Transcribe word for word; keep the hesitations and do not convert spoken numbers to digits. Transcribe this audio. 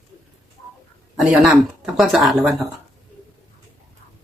อันนี้เอาน้ำทำความสะอาดแล้ววันเถอะ